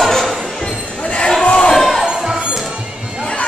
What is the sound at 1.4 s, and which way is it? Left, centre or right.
Basketball bounce, left.